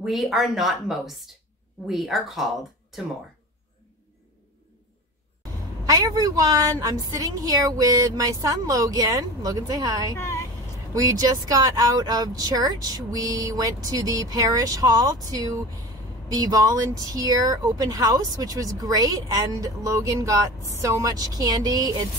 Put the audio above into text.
We are not most. We are called to more. Hi everyone, I'm sitting here with my son Logan. Logan, say hi. Hi. We just got out of church. We went to the parish hall to the volunteer open house, which was great, and Logan got so much candy. It's